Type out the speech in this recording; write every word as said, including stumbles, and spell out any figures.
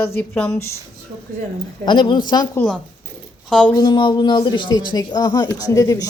Biraz yıpranmış. Çok güzel ama. Anne bunu sen kullan. Havlunu mavlunu alır işte içine. Aha içinde de bir şey.